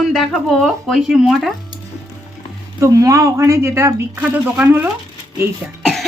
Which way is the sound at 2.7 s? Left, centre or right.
Right.